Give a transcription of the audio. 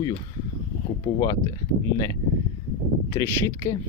Купувати не трещітки.